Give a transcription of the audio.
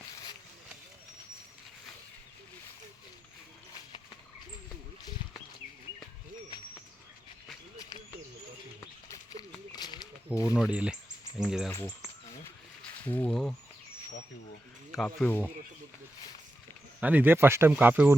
ಹೂವು ನೋಡಿ ಇಲ್ಲಿ ಹೆಂಗಿದೆ ಹೂವು. ಹೂವು, ಕಾಫಿ ಹೂವು. ನಾನು ಇದೇ first time coffee ಹೂವು.